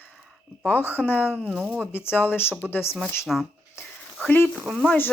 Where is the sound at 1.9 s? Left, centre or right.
Left.